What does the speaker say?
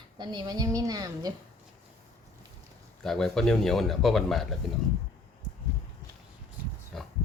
ตอนนี้มันยังมีน้ำอยู่ ตากไว้พอเหนียวๆนั่นแหละพอมันหมาดแล้วพี่น้อง เอา